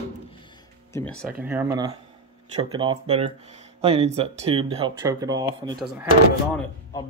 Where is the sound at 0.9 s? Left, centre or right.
Centre.